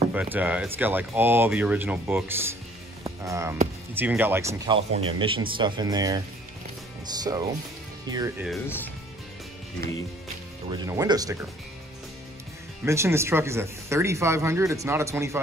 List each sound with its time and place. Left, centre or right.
0.1 s speech: centre
8.5 s speech: centre
10.7 s speech: centre
12.8 s speech: centre